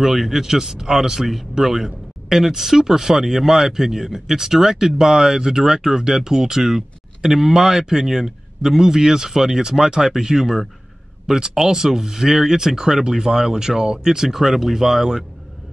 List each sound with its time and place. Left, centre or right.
0.0 s speech: centre
11.3 s speech: centre